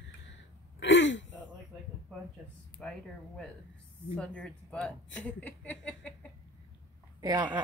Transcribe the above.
That looks like a bunch of spider webs under its butt. Yeah.